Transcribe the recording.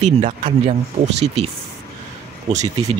Tindakan yang positif. Positif.